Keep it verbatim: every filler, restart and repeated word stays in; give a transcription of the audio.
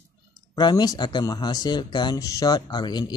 Primase akan menghasilkan short R N A.